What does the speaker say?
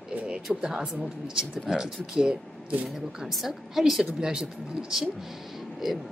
Çok daha az olduğu için tabii ki Türkiye geneline bakarsak her işte dublaj yapıldığı için.